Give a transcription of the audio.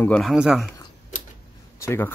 건 항상 저희가.